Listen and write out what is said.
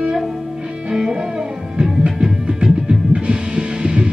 (no speech)